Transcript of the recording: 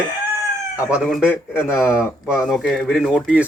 അപ്പോൾ അതുകൊണ്ട് എന്താ നോക്കി ഇവർ നോട്ടീസ്.